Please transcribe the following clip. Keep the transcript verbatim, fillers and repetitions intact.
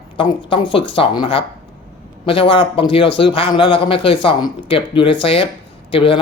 ต้องต้องฝึกส่องนะครับ ไม่ใช่ว่าบางทีเราซื้อพระมาแล้วเราก็ไม่เคยส่อง เก็บอยู่ในเซฟ เก็บอยู่ใน